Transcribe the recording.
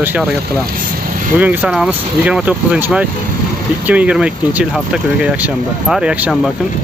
Berishga harakat qilamiz. Bugungi sanamiz 29 may 2022 yil, hafta kuniga yakshanba. Har yakshanba kun.